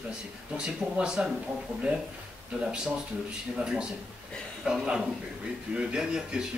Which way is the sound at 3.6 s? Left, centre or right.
Centre.